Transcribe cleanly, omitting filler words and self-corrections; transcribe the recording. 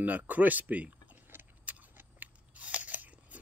Crispy.